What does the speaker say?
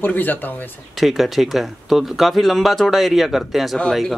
भी जाता हूँ वैसे। ठीक है, ठीक है। तो काफ़ी लंबा चौड़ा एरिया करते हैं सप्लाई का।